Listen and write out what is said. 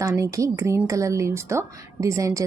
దానికి green colour లీవ్స్తో design.